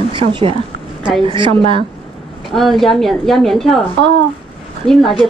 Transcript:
上学，上班。嗯，压面条。哦。你们那些。